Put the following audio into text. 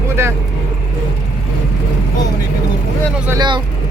Буде. Повний під горловину заляв.